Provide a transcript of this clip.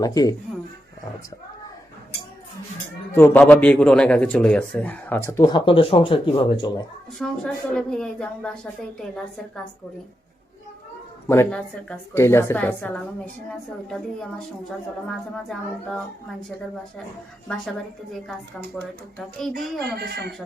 নাকি? হ্যাঁ। আচ্ছা, তো বাবা বিয়ে করে অনেক আগে চলে গেছে। আচ্ছা, তো আপনাদের সংসার কিভাবে চলে? সংসার চলে ভাইয়া, এই যে আমি বাসাতে টেলার্সের কাজ করি। মানে টেলার্সের কাজ করি, পায়ে টেইলার্সের কাজ। চালানো মেশিন আছে, ওইটা দিয়ে আমার সংসার চলে। মাঝে মাঝে আমরা মানুষদের বাসা বাড়িতে যে কাজ কাম করে টুকটাক, এই দিয়েই আমাদের সংসার।